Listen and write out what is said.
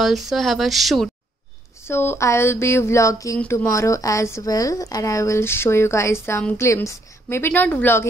Also have a shoot. So I will be vlogging tomorrow as well, and I will show you guys some glimpse. Maybe not vlogging.